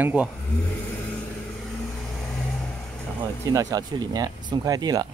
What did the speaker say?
过，然后进到小区里面送快递了。